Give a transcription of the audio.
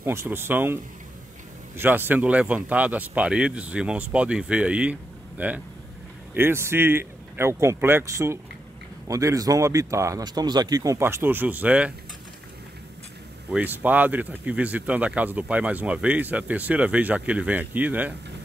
Construção já sendo levantada as paredes, os irmãos podem ver aí, né? Esse é o complexo onde eles vão habitar. Nós estamos aqui com o pastor José, o ex-padre, está aqui visitando a casa do pai mais uma vez. É a terceira vez já que ele vem aqui, né?